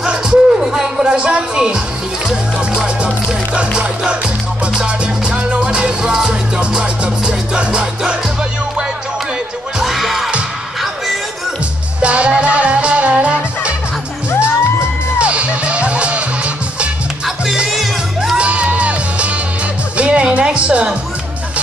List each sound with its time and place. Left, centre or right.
0.0 s music: centre
2.2 s speech: centre
4.7 s music: centre
9.8 s music: centre
12.0 s music: right
15.1 s music: centre
17.6 s music: centre
18.4 s music: right